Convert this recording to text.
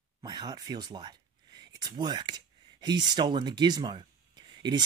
My heart feels light. It's worked. He's stolen the gizmo. It is.